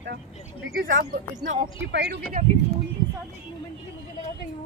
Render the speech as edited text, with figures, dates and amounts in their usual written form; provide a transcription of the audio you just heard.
Because आप इतना occupied हो गए थे आपके फ़ोन के साथ, एक मोमेंट के लिए मुझे लगा कहीं।